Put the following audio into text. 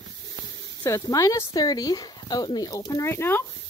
So it's minus 30 out in the open right now.